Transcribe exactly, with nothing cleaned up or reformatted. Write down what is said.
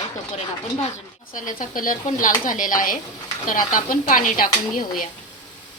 तोपर्यंत आपण भाजून. मसाल्याचा कलर पण लाल झालेला आहे. तर आता आपण पाणी टाकून घेऊया.